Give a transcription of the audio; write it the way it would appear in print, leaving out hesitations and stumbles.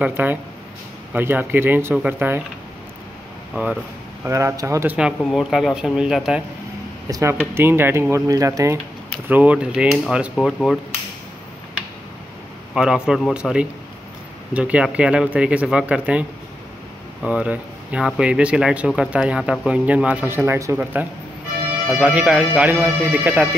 करता है और ये आपकी रेंज शो करता है। और अगर आप चाहो तो इसमें आपको मोड का भी ऑप्शन मिल जाता है। इसमें आपको 3 राइडिंग मोड मिल जाते हैं, रोड, रेन और स्पोर्ट मोड और of road mode sorry, जो कि आपके अलग अलग तरीके से वर्क करते हैं। और यहाँ आपको ABS की लाइट शो करता है, यहाँ पे आपको इंजन माल function light show करता है। और बाकी गाड़ी में कोई दिक्कत आती है।